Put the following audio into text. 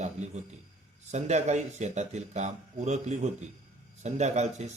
लागली होती. संध्याकाळी शेतातील काम उरकली होती. संध्याकाळचे.